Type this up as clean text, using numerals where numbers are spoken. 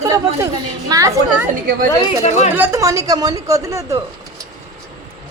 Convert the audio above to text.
వదలొద్దు Monica, Monica వదలొద్దు.